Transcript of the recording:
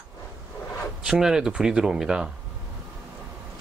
측면에도 불이 들어옵니다.